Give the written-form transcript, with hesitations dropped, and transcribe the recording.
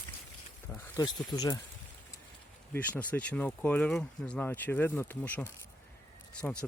Так, хтось тут уже більш насиченого кольору, не знаю, чи видно, тому що сонце.